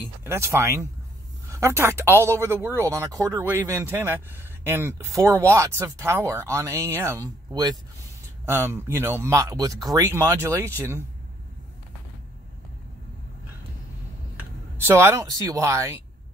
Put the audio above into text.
That's fine. I've talked all over the world on a quarter wave antenna and 4 watts of power on AM with, with great modulation. So I don't see why.